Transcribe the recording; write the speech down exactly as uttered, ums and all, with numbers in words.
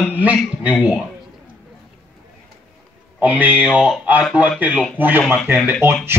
Lit miwuoro. Omiyo adwa kelo kuyo makende.